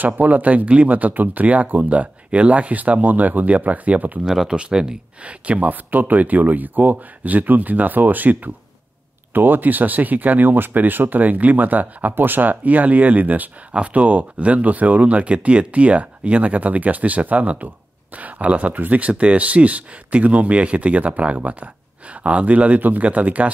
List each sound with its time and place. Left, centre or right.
0.0 s speech: right
4.2 s speech: centre; by 23.5 s right